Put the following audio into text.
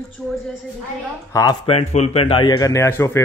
चोर जैसे दिखेगा। Half pant full pant आइएगा नया शो।